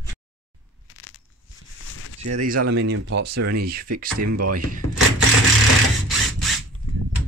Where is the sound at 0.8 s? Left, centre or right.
Left.